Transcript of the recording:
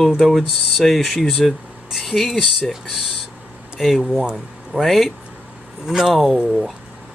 That would say she's a T6A1, right? No.